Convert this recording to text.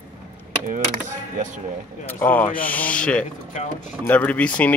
It was yesterday, I think. Oh shit. Never to be seen.